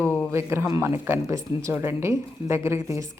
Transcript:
విగ్రహం మనకు కనిపిస్తుంది చూడండి, దగ్గరికి తీసుకు.